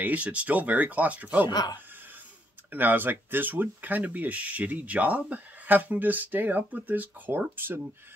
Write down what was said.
It's still very claustrophobic. Yeah. And I was like, this would kind of be a shitty job, having to stay up with this corpse and